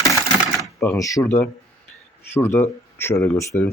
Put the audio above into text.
Bakın şurada şöyle göstereyim.